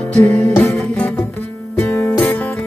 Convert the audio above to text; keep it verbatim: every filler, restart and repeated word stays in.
Day.